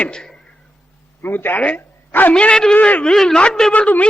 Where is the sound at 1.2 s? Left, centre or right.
Left.